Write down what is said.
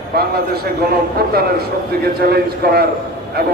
বাংলাদেশে গণ অভ্যুত্থানের শক্তিকে চ্যালেঞ্জ করার এবং।